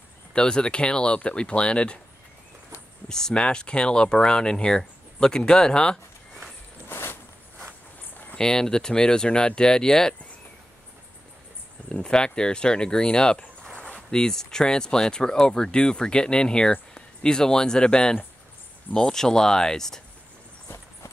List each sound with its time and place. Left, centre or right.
0.3 s speech: centre
3.1 s speech: centre
6.9 s a sound: left
8.4 s speech: centre
11.9 s speech: centre
20.6 s horse: left